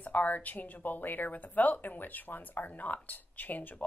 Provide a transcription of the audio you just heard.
Are changeable later with a vote and which ones are not changeable.